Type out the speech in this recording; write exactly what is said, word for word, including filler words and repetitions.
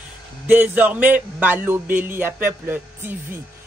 Désormais Balobeli ya Peuple T V.